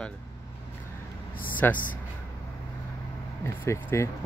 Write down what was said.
Bəli. Səs effekti.